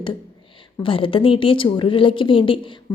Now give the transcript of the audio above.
വരദ നീട്ടിയ ചോറുരുളയ്ക്ക് വേണ്ടി.